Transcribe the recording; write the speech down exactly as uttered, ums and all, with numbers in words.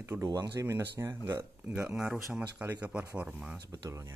Itu doang sih minusnya, nggak nggak ngaruh sama sekali ke performa sebetulnya.